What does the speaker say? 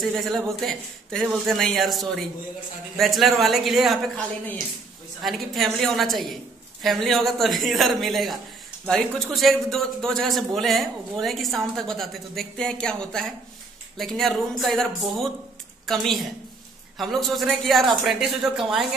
Bachelor बोलते हैं तो ऐसे बोलते हैं नहीं यार सॉरी, बैचलर वाले के लिए यहाँ पे खाली नहीं है, यानी कि फैमिली होना चाहिए, फैमिली होगा तभी इधर मिलेगा। बाकी कुछ कुछ एक दो जगह से बोले हैं, वो बोले हैं कि शाम तक बताते, तो देखते हैं क्या होता है। लेकिन यार रूम का इधर बहुत कमी है। हम लोग सोच रहे हैं कि यार अप्रेंटिस जो कमाएंगे।